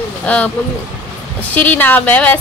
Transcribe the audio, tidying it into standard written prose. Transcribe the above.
श्री नाम है।